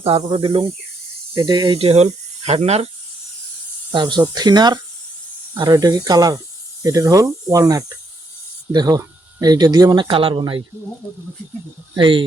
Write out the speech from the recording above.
তারপরে দিলুম এইটা হল হার্ডনার, তাৰপিছত থিনার, আর এটা কি কালার, এটা হল ওয়ালনাট। দেখো এইটা দিয়ে মানে কালার বানাই এই।